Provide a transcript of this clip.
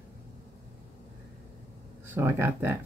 So I got that.